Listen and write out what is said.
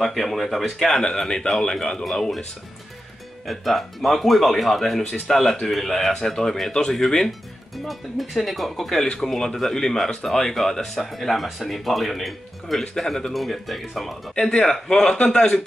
Takia mun ei tarvitsisi käännellä niitä ollenkaan tuolla uunissa. Että mä oon kuivalihaa tehnyt siis tällä tyylillä ja se toimii tosi hyvin. Mä ajattelin, että miksei niinku kokeilisiko mulla tätä ylimääräistä aikaa tässä elämässä niin paljon, niin kokeilis tehdä näitä nuggettejakin samalla tavalla. En tiedä, voi olla, että on täysin.